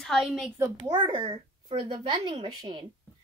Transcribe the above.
How you make the border for the vending machine.